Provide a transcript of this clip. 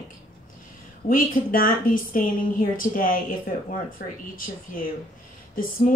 We could not be standing here today if it weren't for each of you. This morning,